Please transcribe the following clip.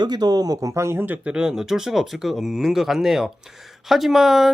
여기도 뭐 곰팡이 흔적들은 어쩔 수가 없는 것 같네요. 하지만.